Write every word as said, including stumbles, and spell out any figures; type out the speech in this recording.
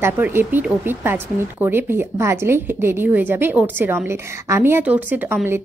তারপর এপিট ওপিট পাঁচ মিনিট করে ভাজলেই রেডি হয়ে যাবে ওটসের অমলেট। আমি আজ ওটসের অমলেট।